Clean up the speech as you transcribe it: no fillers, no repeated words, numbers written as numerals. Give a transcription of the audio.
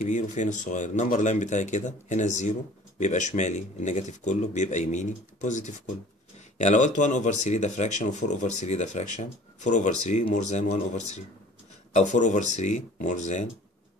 الكبير وفين الصغير؟ ال number line بتاعي كده، هنا ال zero بيبقى شمالي، ال negative كله بيبقى يميني، positive كله. يعني لو قلت 1 over 3 ده fraction و4 over 3 ده fraction، 4 over 3 more than 1 over 3، أو 4 over 3 more than.